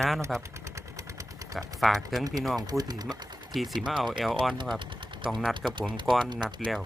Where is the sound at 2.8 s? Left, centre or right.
Right.